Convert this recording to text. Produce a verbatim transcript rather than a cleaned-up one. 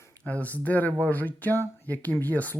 З дерева життя, яким є слово.